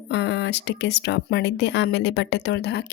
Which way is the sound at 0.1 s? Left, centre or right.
Left.